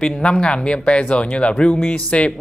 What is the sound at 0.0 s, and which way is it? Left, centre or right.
Speech, left.